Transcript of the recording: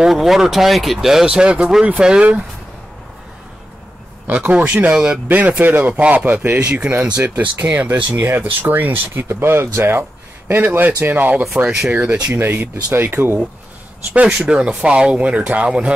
Water tank, it does have the roof air. Of course, you know, the benefit of a pop-up is you can unzip this canvas and you have the screens to keep the bugs out, and it lets in all the fresh air that you need to stay cool, especially during the fall and winter time when